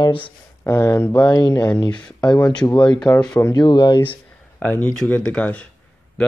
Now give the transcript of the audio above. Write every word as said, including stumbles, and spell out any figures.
And buying, and if I want to buy car from you guys, I need to get the cash.